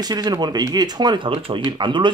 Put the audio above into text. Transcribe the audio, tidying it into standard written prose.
시리즈를 보니까 이게 총알이 다 그렇죠. 이게 안 눌러.